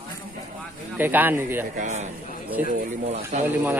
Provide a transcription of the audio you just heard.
Kekaan iki ya. Kekaan. Loro 15. Oh, 15.